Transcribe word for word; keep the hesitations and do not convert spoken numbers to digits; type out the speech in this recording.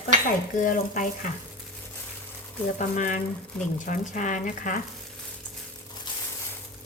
ก็ใส่เกลือลงไปค่ะ เกลือประมาณหนึ่งช้อนชานะคะ